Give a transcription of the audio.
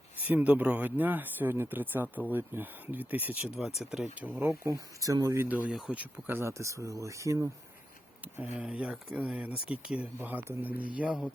Всім доброго дня! Сьогодні 30 липня 2023 року. В цьому відео я хочу показати свою лохіну, наскільки багато на ній ягод.